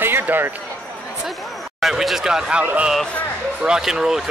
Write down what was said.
Hey, you're dark. It's so dark. All right, we just got out of Rock and Roller.